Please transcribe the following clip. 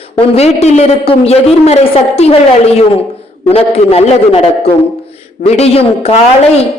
உன் வீட்டில் இருக்கும் எதிர்மறை சக்திகள் அழியும். உனக்கு நல்லது நடக்கும். விடியும் காலை.